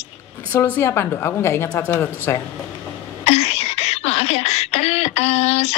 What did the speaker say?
Solusi apa, Nduk? Aku nggak ingat satu-satu saya. Maaf ya, kan.